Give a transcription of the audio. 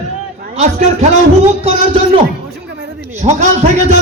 আজকের খেলা উপভোগ করার জন্য সকাল থেকে।